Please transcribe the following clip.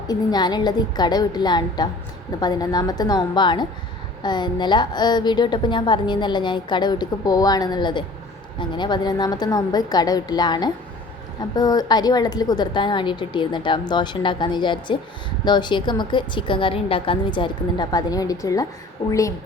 ഇന്ന് ഞാനുള്ളത് ഇക്കടെ വീട്ടിലാണ് കേട്ടോ. ഇന്ന് 11-ാമത്തെ നോമ്പാണ്. ഇന്നലെ വീഡിയോ ഇട്ടപ്പോൾ ഞാൻ പറഞ്ഞിരുന്നല്ലോ ഞാൻ ഇക്കടെ വീട്ടിലേക്ക് പോവുകയാണെന്നുള്ളത്. അങ്ങനെ 11-ാമത്തെ നോമ്പ് ഇക്കടെ വീട്ടിലാണ്. അപ്പോൾ അരി വെള്ളത്തിൽ കുതിർത്താൻ വേണ്ടിയിട്ട് ഇട്ടിരുന്നു കേട്ടോ. ദോശ ഉണ്ടാക്കാമെന്ന് വിചാരിച്ച് ദോശയ്ക്ക് നമുക്ക് ചിക്കൻ കറി ഉണ്ടാക്കാമെന്ന് വിചാരിക്കുന്നുണ്ട്. അപ്പോൾ അതിന് വേണ്ടിയിട്ടുള്ള ഉള്ളിയും.